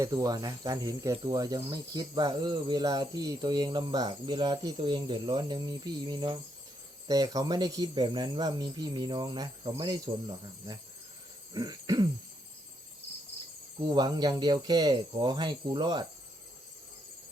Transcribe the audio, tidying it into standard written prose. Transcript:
ตัวนะ การเห็นแก่ตัวยังไม่คิดว่า เออ เวลาที่ตัวเองลำบาก เวลาที่ตัวเองเดือดร้อนยังมีพี่มีน้อง แต่เขาไม่ได้คิดแบบนั้นว่ามีพี่มีน้องนะ เขาไม่ได้สนหรอกครับนะ กูหวังอย่างเดียวแค่ขอให้กูรอด